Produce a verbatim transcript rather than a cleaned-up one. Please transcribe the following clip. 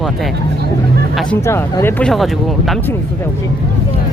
것 같아. 아, 진짜 다 예쁘셔가지고. 남친 있으세요, 혹시?